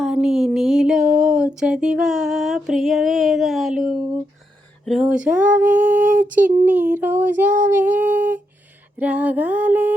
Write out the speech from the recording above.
అని నీలో చదివా ప్రియవేదాలు. రోజావే చిన్ని రోజావే రాగాలే.